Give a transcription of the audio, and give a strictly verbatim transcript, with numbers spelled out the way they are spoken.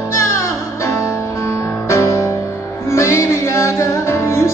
Now, maybe I got used.